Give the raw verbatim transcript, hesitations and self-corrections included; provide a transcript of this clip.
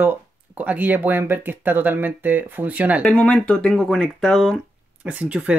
Aquí ya pueden ver que está totalmente funcional. En el momento tengo conectado ese enchufe.